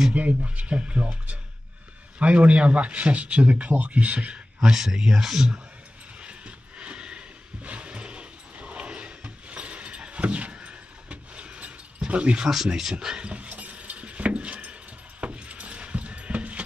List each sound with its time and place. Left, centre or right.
0.1 s speech: right
4.6 s speech: centre
6.2 s a sound: right
12.1 s speech: right
12.6 s speech: centre
13.3 s keys jangling: right